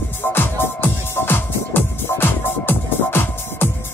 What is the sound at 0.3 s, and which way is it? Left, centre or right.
Music, left.